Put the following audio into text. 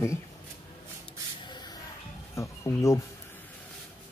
Mỹ. Đó, khung nhôm.